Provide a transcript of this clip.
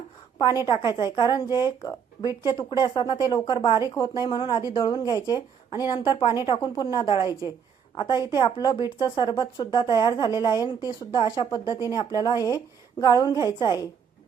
पाणी टाकायचं आहे, कारण जे बीटचे तुकडे असतात ना ते लवकर बारीक होत नाही, म्हणून आधी दळून घ्यायचे आणि नंतर पाणी टाकून पुन्हा दळायचे. आता इथे आपलं बीटचं सरबतसुद्धा तयार झालेलं आहे आणि ते सुद्धा अशा पद्धतीने आपल्याला हे गाळून घ्यायचं आहे.